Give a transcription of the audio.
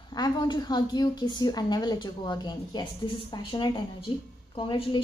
I want to hug you, kiss you and never let you go again. Yes, this is passionate energy. Congratulations.